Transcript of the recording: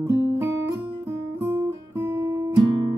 (no speech)